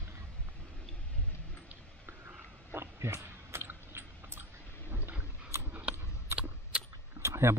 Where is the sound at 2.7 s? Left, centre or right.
Right.